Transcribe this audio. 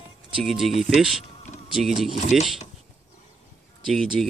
Jiggy jiggy fish, jiggy jiggy fish, jiggy jiggy.